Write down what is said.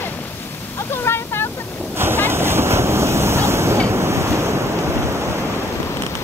Uncle Ryan found some treasure. Help dig.